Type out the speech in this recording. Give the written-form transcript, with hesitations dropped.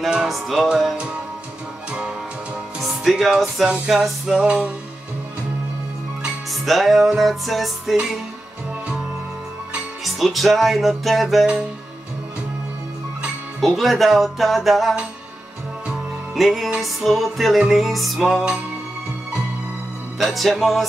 Nas dvoje. Stigao sam kasno, stajao na cesti i slučajno tebe ugledao tada. Ni slutili nismo da ćemo.